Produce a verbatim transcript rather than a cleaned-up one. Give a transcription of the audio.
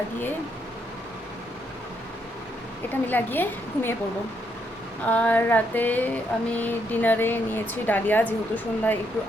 লাগিয়ে এটা আমি লাগিয়ে ঘুমিয়ে পড়বো। আর রাতে আমি ডিনারে নিয়েছি ডালিয়া, যেহেতু সন্ধ্যায় একটু।